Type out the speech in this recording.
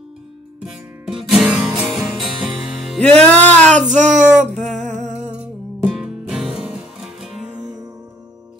Yeah, it's all about you.